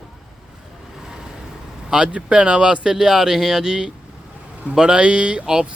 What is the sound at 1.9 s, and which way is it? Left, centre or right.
Speech, centre.